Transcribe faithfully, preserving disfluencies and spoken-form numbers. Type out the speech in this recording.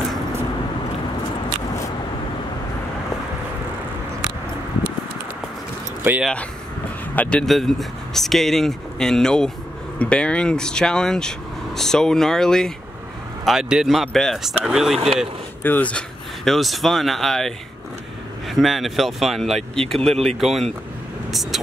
But yeah, I did the skating and no bearings challenge. So gnarly. I did my best. I really did. It was, it was fun. I, man, it felt fun. Like you could literally go in.